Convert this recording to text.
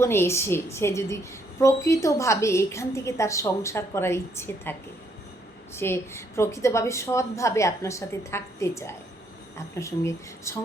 এসে সে যদি প্রকৃতভাবে এখান থেকে তার সংসার করার ইচ্ছে থাকে, সে প্রকৃতভাবে সৎভাবে আপনার সাথে থাকতে চায়, আপনার সঙ্গে।